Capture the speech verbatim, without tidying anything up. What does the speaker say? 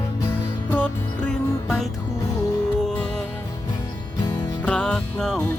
รถรินไปทั่ว รากเหง้า